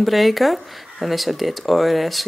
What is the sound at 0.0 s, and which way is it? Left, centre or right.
Speech, centre.